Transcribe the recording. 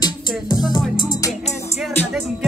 Luces, esto no es Duque, es guerra de Dunkerque.